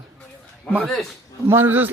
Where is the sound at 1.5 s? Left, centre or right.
Right.